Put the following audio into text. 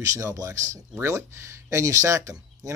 The All Blacks. Really? And you sacked them.